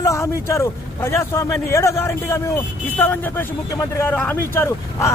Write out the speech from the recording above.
హామీ ఇచ్చారు. ప్రజాస్వామ్యాన్ని ఏడో గ్యారంటీగా మేము ఇస్తామని చెప్పేసి ముఖ్యమంత్రి గారు హామీ ఇచ్చారు. ఆ